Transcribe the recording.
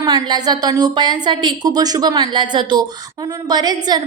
मानला जातो आणि उपायांसाठी खूप शुभ मानला जातो. म्हणून बरेच जण.